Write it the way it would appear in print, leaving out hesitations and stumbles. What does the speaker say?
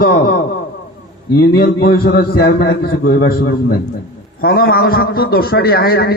Union পরিষদর চেয়ারম্যানে কিছু গরিবার সুযোগ নাই। হনো মানুষত্তু 10 টিঁয়া হাইয়ে দে।